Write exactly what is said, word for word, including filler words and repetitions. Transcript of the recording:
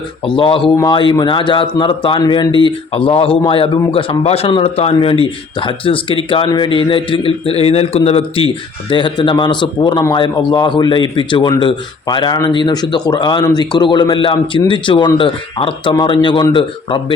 അള്ളാഹുവുമായി മുനാജാത്ത് നടത്താൻ വേണ്ടി, അള്ളാഹുവുമായി അഭിമുഖ സംഭാഷണം നടത്താൻ വേണ്ടി, തഹജ്ജുദ് നിസ്കരിക്കാൻ വേണ്ടി എഴുന്നേറ്റ് എഴുന്നേൽക്കുന്ന വ്യക്തി അദ്ദേഹത്തിന്റെ മനസ്സ് പൂർണ്ണമായും അള്ളാഹു ലയിപ്പിച്ചുകൊണ്ട്, പാരായണം ചെയ്യുന്ന വിശുദ്ധ ഖുർആനും ദിക്റുകളുമെല്ലാം ചിന്തിച്ചുകൊണ്ട്, അർത്ഥമറിഞ്ഞുകൊണ്ട് റബ്ബിൻ.